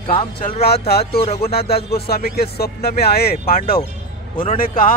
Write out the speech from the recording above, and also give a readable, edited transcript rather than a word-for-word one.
काम चल रहा था तो रघुनाथ दास गोस्वामी के स्वप्न में आए पांडव। उन्होंने कहा,